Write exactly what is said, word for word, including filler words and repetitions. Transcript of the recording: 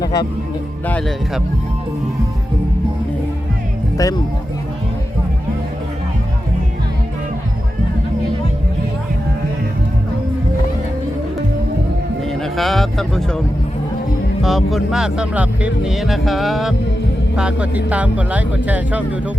นะครับ ได้เลยครับ นี่ เต็ม นี่นะครับท่านผู้ชม ขอบคุณมากสำหรับคลิปนี้นะครับ ฝากกดติดตามกดไลค์กดแชร์ช่อง YouTube.